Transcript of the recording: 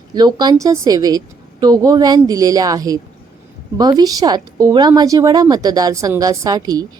लोकांच्या सेवेत Togo van दिलेल्या आहेत. भविष्यात ओवळा माजिवडा मतदारसंघासाठी.